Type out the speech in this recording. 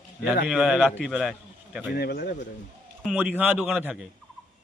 না, দিনের বেলায়, রাত্রিবেলায়। দিনের বেলায় বেরোয়নি। মুদিখানা দোকানে থাকে।